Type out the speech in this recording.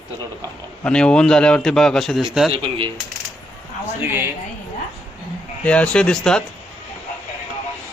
आणि ओव्हन झाल्यावरती बघा कसे दिसतात. पण घे, दुसरी घे. हे असे दिसतात.